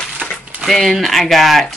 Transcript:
Then I got